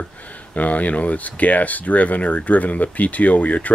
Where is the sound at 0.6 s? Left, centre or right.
Left.